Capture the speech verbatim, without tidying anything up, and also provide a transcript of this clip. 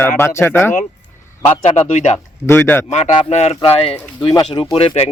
বাচ্চাটা? বাচ্চাটা দুই দাঁত। দুই দাঁত। মাটা আপনার প্রায় দুই মাসের উপরে।